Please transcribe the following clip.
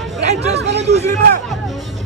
रैंचर्स मैंने दूसरी पे।